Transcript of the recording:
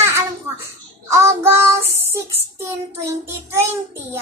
Alam ko, August 16, 2020.